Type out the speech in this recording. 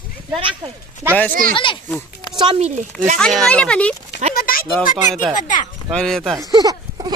ल यसको समीरले। अनि मैले पनि। ल तँ यता, तैँले यता।